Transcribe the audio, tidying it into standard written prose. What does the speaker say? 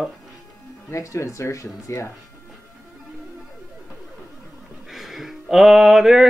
Next to insertions, yeah. There.